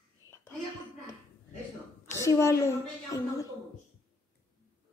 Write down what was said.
Sí, vale. Ay, madre.